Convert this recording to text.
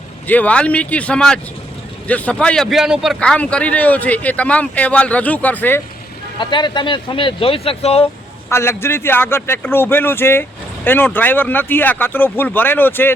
જે વાલ્મીકી સમાજ જે સફાઈ અભિયાન ઉપર કામ કરી રહ્યો છે એ તમામ અહેવાલ રજૂ કરશે. અત્યારે તમે જોઈ શકશો, આ લક્ઝરીથી આગળ ટ્રેક્ટર ઊભેલું છે, એનો ડ્રાઈવર નથી, આ કચરો ફૂલ ભરેલો છે.